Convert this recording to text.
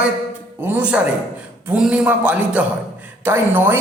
অনুসারে পূর্ণিমা পালিত হয়। তাই 9